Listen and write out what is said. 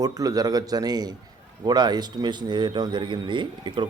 కోట్లు జరగచ్చని కూడా ఎస్టిమేషన్ చేయడం జరిగింది. ఇక్కడ.